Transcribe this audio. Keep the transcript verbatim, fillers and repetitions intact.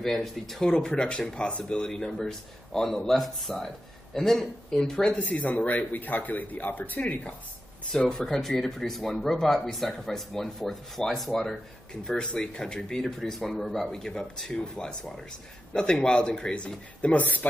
Advantage the total production possibility numbers on the left side. And then in parentheses on the right, we calculate the opportunity cost. So for country A to produce one robot, we sacrifice one-fourth fly swatter. Conversely, country B to produce one robot, we give up two fly swatters. Nothing wild and crazy. The most